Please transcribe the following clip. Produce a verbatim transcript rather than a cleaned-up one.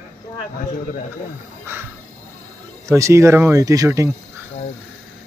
तो इसी घर में हुई थी शूटिंग।